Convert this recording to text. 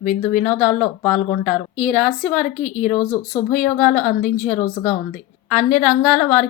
విందు వినోదాల్లో పాల్గొంటారు. ఈ రాశి వారికి ఈ రోజు శుభయోగాలు అందించే రోజుగా ఉంది. అన్ని రంగాల వారికి.